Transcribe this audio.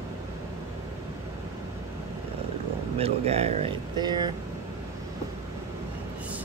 Little middle guy right there.